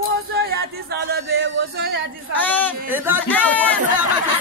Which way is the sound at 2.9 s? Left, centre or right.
Centre.